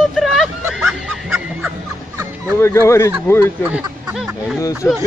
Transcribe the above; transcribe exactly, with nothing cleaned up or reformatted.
Утра. Ну вы говорить будете. Ну,